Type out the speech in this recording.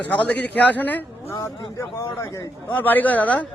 সকাল থেকে কিছু খেয়ে আসো? না, তিনটে পাওয়াটা খেয়েছি। তোমার বাড়ি কোথায় দাদা?